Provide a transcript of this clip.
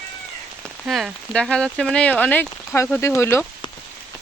হ্যাঁ, দেখা যাচ্ছে মানে অনেক ক্ষয়ক্ষতি হইলো।